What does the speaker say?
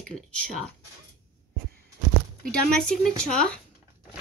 Signature. We done my signature.